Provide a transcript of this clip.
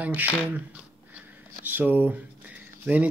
Function. So when